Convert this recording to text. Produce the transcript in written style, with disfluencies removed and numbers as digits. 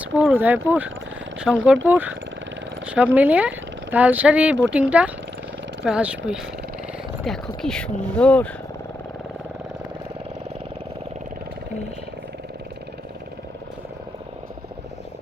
উদয়পুর, শঙ্করপুর সব মিলিয়ে তালসারি বোটিংটা আসবই। দেখো কি সুন্দর।